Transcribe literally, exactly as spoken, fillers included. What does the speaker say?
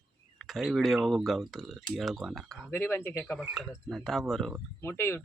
काही व्हिडिओ बघू गावतो रिअल कोणाका. गरिबांचे खेका बघतात. नाही ता बरोबर. मोठे.